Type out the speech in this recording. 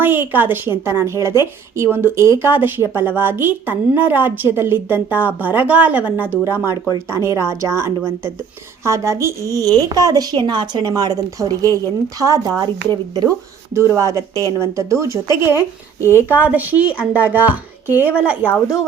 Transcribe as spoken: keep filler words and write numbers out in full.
ಏಕಾದಶಿ ಅಂತ ನಾನು ಹೇಳದೆ, ಈ ಒಂದು ಏಕಾದಶಿಯ ಫಲವಾಗಿ ತನ್ನ ರಾಜ್ಯದಲ್ಲಿದ್ದಂಥ ಬರಗಾಲವನ್ನು ದೂರ ಮಾಡ್ಕೊಳ್ತಾನೆ ರಾಜ ಅನ್ನುವಂಥದ್ದು. ಹಾಗಾಗಿ ಈ ಏಕಾದಶಿಯನ್ನು ಆಚರಣೆ ಮಾಡಿದಂಥವರಿಗೆ ಎಂಥ ದಾರಿದ್ರ್ಯವಿದ್ದರೂ ದೂರವಾಗತ್ತೆ ಅನ್ನುವಂಥದ್ದು. ಜೊತೆಗೆ ಏಕಾದಶಿ ಅಂದಾಗ ಕೇವಲ ಯಾವುದೋ.